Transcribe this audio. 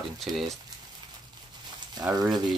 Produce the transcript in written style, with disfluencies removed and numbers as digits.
Into this. I really